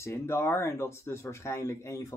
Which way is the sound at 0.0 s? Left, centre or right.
Left.